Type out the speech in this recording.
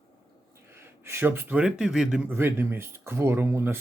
Щоб створити видимість кворуму на